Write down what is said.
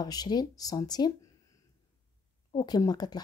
20 سنتيم. وكما كتلاحظوا.